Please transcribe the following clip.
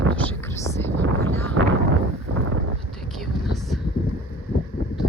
Дуже красиво поля. Отакі у нас.